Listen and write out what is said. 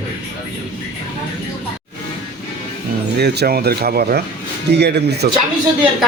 এই হচ্ছে আমাদের খাবার। হ্যাঁ, কি কি আইটেম দিচ্ছে?